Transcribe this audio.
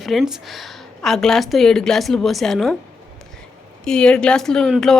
Friends. ఆ గ్లాస్తో 7 గ్లాసులు పోసాను. ఈ 7 గ్లాసులు ఇంట్లో.